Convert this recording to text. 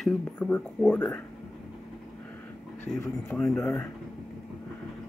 Barber quarter. See if we can find our